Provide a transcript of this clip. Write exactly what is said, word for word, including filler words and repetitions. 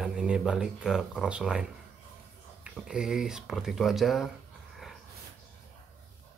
Dan ini balik ke cross line. Oke, seperti itu aja.